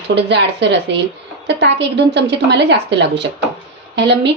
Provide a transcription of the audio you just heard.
थोडं जाडसर असेल तर ताक 1-2 चमचे तुम्हाला जास्त लागू शकतो. ह्याला मिक्स.